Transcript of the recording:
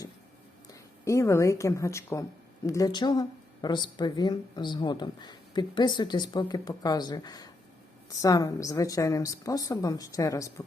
І великим гачком. Для чого, розповім згодом. Підписуйтесь, поки показую. Самим звичайним способом, ще раз.